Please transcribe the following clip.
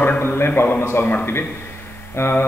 ಕ್ವಾಡ್ರಂಟಲ್ಲೇ ಪ್ರಾಬ್ಲಮ್ನ solve ಮಾಡ್ತೀವಿ.